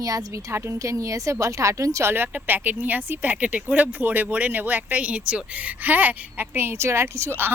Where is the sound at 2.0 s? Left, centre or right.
Right.